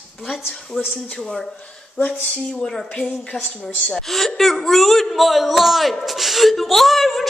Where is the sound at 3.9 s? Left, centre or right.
Centre.